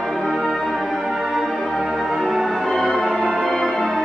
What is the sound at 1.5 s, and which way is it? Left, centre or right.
Music, centre.